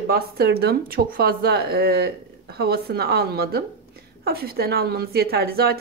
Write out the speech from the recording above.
Bastırdım. Çok fazla havasını almadım. Hafiften almanız yeterli. Zaten.